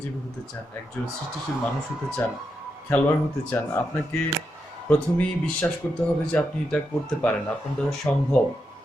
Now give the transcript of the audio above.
হতে চান, একজন সৃষ্টিশীল মানুষ হতে চান, খেলোয়াড় হতে চান, আপনাকে প্রথমেই বিশ্বাস করতে হবে যে আপনি এটা করতে পারেন, আপনার দ্বারা সম্ভব।